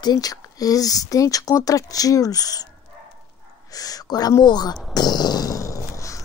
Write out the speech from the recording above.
Resistente contra tiros. Agora morra.